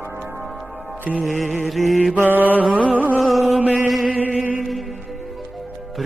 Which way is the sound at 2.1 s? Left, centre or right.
Right.